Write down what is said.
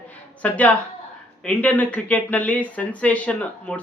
ಸದ್ಯ ಇಂಡಿಯನ್ ಕ್ರಿಕೆಟ್ನಲ್ಲಿ ಸೆನ್ಸೇಷನ್.